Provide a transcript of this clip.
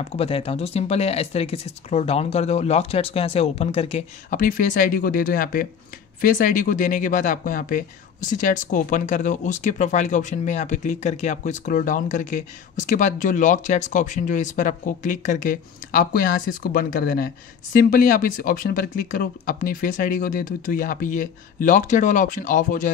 आपको बताता हूँ। तो सिंपल है, इस तरीके से स्क्रॉल डाउन कर दो, लॉक चैट्स को यहाँ से ओपन करके अपनी फेस आईडी को दे दो। यहाँ पे फेस आईडी को देने के बाद आपको यहाँ पे उसी चैट्स को ओपन कर दो, उसके प्रोफाइल के ऑप्शन में यहाँ पे क्लिक करके आपको स्क्रॉल डाउन करके उसके बाद जो लॉक चैट्स का ऑप्शन जो है इस पर आपको क्लिक करके आपको यहाँ से इसको बंद कर देना है। सिंपली आप इस ऑप्शन पर क्लिक करो, अपनी फेस आईडी को दे दो, तो यहाँ पे ये लॉक चैट वाला ऑप्शन ऑफ हो जाएगा।